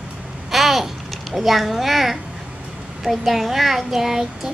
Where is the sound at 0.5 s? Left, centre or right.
Centre.